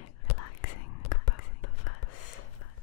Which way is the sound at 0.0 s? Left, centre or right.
Left.